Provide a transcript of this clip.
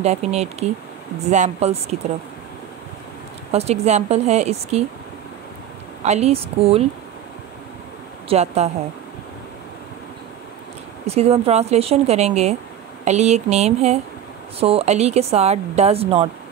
Indefinite की examples की तरफ। फर्स्ट एग्जाम्पल है इसकी, अली स्कूल जाता है। इसकी जब हम ट्रांसलेशन करेंगे, अली एक नेम है, सो अली के साथ डज not.